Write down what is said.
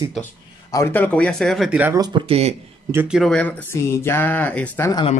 Ahorita lo que voy a hacer es retirarlos porque yo quiero ver si ya están. A lo